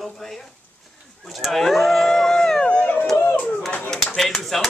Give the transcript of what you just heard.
Player, which I played with some.